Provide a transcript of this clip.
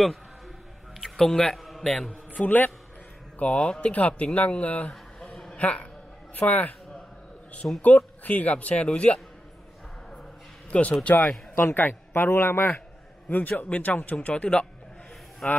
Công nghệ đèn full LED có tích hợp tính năng hạ pha xuống cốt khi gặp xe đối diện. Cửa sổ trời toàn cảnh panorama, gương trợ bên trong chống chói tự động.